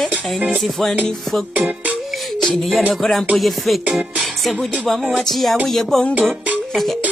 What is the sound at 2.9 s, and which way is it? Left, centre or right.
Music, centre.